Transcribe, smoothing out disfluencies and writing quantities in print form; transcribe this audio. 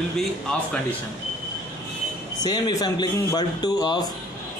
Will be off condition. Same if I am clicking bulb 2 off,